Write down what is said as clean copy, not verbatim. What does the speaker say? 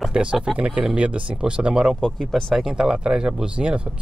A pessoa fica naquele medo assim, poxa, demorar um pouquinho para sair, quem tá lá atrás já buzina.